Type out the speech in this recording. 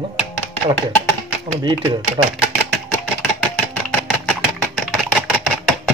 ഇളക്കിയെടുക്കാം, ഒന്ന് ബീറ്റ് ചെയ്തെടുക്കാം കേട്ടോ.